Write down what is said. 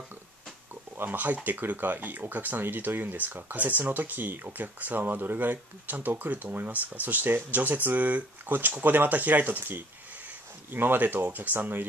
が入ってくるか、お客さんの入りというんですか、仮設の時お客さんはどれぐらいちゃんと来ると思いますか。そして常設ここでまた開いた時、今までとお客さんの入り。